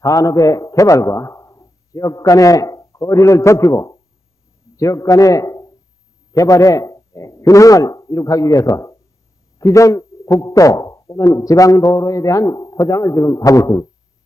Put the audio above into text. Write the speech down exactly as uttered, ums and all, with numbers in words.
산업의 개발과 지역 간의 거리를 좁히고 지역 간의 개발의 균형을 이룩하기 위해서 기존 국도 또는 지방도로에 대한 포장을 지금 하고 있습니다.